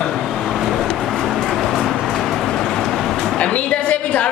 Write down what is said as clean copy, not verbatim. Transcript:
अन्नी इधर से भी झाड़ू।